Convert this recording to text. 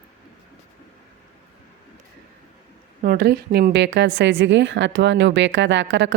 ನೋಡಿರಿ, ನಿಮ್ಗೆ ಬೇಕಾದ ಸೈಜಿಗೆ ಅಥವಾ ನೀವು ಬೇಕಾದ ಆಕಾರಕ್ಕೆ.